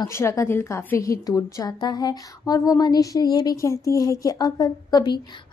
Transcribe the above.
अक्षरा का दिल काफ़ी ही टूट जाता है और वो मनीष ये भी कहती है कि अगर कभी।